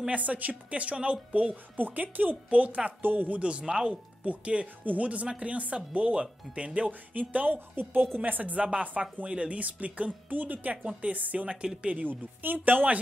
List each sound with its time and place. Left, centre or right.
0.1 s speech: right
1.8 s speech: right
3.0 s speech: right
3.3 s speech: right
3.9 s speech: right
6.9 s speech: right
7.7 s a woman's voice: right
8.2 s speech: right
9.2 s speech: right
11.4 s speech: right
11.9 s speech: right